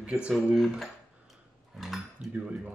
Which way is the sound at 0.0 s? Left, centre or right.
Centre.